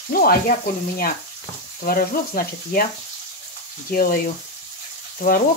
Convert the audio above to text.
Ну, а я, коль у меня творожок, значит, я делаю творог.